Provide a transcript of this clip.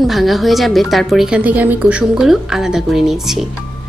ভাঙা হয়ে যাবে তারপর এখান থেকে আমি কুসুমগুলো আলাদা করে নিচ্ছি।